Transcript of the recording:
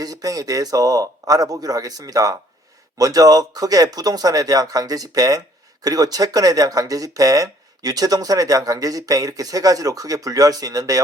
강제집행에 대해서 알아보기로 하겠습니다. 먼저 크게 부동산에 대한 강제집행, 그리고 채권에 대한 강제집행, 유체동산에 대한 강제집행 이렇게 세 가지로 크게 분류할 수 있는데요.